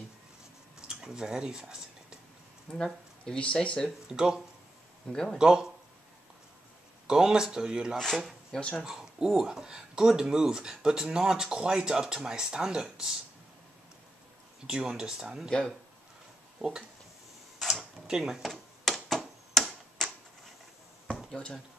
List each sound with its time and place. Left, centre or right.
0.7 s speech: centre
2.8 s speech: centre
4.1 s speech: centre
5.1 s speech: centre
5.4 s speech: centre
7.1 s speech: centre
8.5 s speech: centre
8.8 s speech: centre
14.7 s speech: centre
16.5 s a sound: centre
17.6 s drawer open or close: centre
19.0 s a sound: centre
21.3 s speech: centre